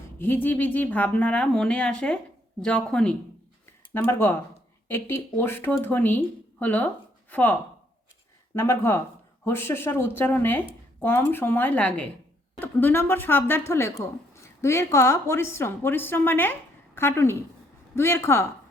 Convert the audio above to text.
হিজিবিজি ভাবনারা মনে আসে যখনই। নাম্বার গ, একটি ওষ্ঠধ্বনি হলো ফ। নাম্বার ঘ, হ্রস্বস্বর উচ্চারণে কম সময় লাগে। 2 নম্বর শব্দার্থ লেখো। দুইয়ের ক, পরিশ্রম। পরিশ্রম মানে খাটুনি। দুইয়ের খ।